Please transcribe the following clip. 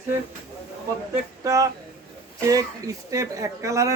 প্রত্যেকটা check step এক কালারের।